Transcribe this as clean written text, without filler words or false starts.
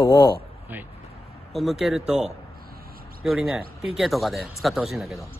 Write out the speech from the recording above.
を向けると、よりね、PK とかで使ってほしいんだけど。